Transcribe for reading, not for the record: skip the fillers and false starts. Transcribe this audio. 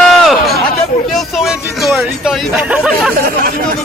Até porque eu sou editor, então ainda vou gastar no título.